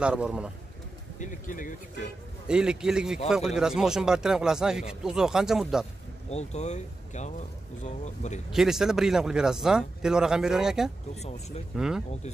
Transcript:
Bor buni. 50 50 выкуп ga. 50 50 выкуп ham qilib berasiz. Moshin barter ham qilasiz, выкуп uzoq qancha muddat? 6 oy kami, uzog'i 1 yil. Kelishsalar 1 yil ham qilib berasiz, ha? Telefon raqam beravering, aka. 93lik.